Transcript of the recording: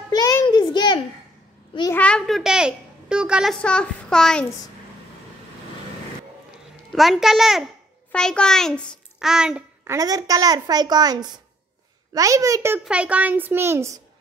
Playing this game, we have to take two colors of coins. One color, 5 coins, and another color, 5 coins. Why we took 5 coins means,